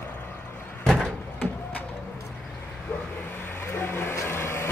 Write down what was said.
(no speech)